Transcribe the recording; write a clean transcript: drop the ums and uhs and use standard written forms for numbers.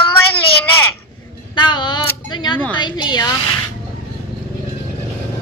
Mới liền nè. Tao tôi nhớ tôi liền.